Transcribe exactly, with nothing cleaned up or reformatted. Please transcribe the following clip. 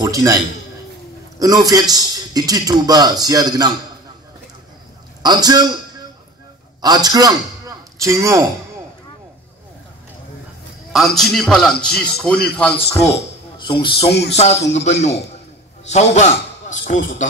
Forty-nine. Uno page eighty-two ba sia gnang. Ancheng achkrang chingo anchini pal anchi skoni pal sko song songsa songbenno sauba sko sota.